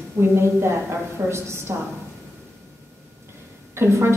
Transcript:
We made that our first stop. Confronted